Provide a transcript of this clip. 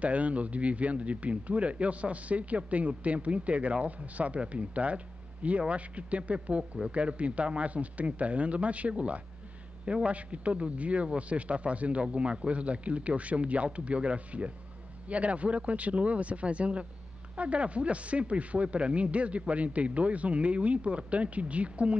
Anos de vivendo de pintura, eu só sei que eu tenho tempo integral só para pintar e eu acho que o tempo é pouco. Eu quero pintar mais uns 30 anos, mas chego lá. Eu acho que todo dia você está fazendo alguma coisa daquilo que eu chamo de autobiografia. E a gravura continua você fazendo? A gravura sempre foi para mim, desde 42, um meio importante de comunicação.